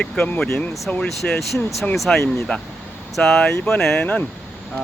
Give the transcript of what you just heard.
건물인 서울시의 신청사입니다. 자, 이번에는